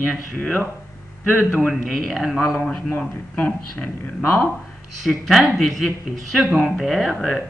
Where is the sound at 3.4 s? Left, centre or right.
Left.